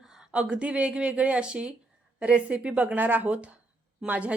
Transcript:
अगदी वेगवेगळी अशी रेसिपी बघणार आहोत. माझ्या.